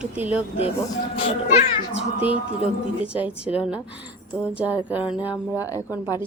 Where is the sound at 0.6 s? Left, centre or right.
Left.